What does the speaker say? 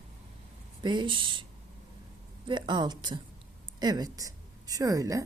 5 ve 6. Evet, şöyle.